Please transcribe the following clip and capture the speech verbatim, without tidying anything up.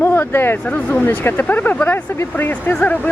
Молодець, розумничка. Тепер вибирай собі приз. Ти заробила.